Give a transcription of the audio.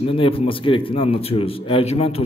Ne yapılması gerektiğini anlatıyoruz. Ercüment